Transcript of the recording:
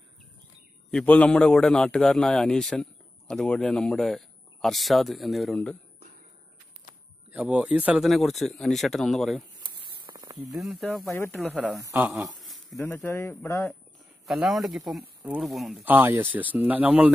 ഇപ്പോൾ നമ്മുടെ കൂടെ നാട്ടുകാരനായ അനീഷൻ, അതുപോലെ നമ്മുടെ അർഷാദ് എന്നിവരുണ്ട്. അപ്പോൾ ഈ സ്ഥലത്തിനെ കുറിച്ച് അനീഷേട്ടൻ ഒന്ന് പറയൂ. ഇതെന്ന് വെച്ചാൽ പ്രൈവറ്റുള്ള സ്ഥലമാണ്. ഇതെന്ന് വെച്ചാൽ ഇവിടെ കല്ലാമണ്ടിക്ക് ഇപ്പം റോഡ് പോകുന്നുണ്ട്. യെസ്, നമ്മൾ.